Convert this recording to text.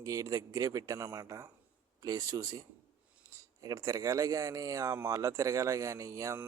Gate దగ్గరే పెట్టాను అన్నమాట ప్లేస్ చూసి. ఇక్కడ తిరగాలి కానీ, ఆ మాల్లో తిరగాలి కానీ.